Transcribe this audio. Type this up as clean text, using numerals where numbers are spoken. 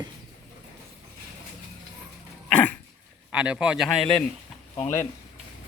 เดี๋ยวพ่อจะให้เล่นของเล่น